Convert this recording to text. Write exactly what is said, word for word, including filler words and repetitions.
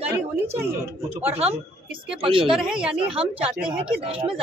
होनी चाहिए और हम इसके पक्षधर हैं, यानी हम चाहते हैं कि देश में।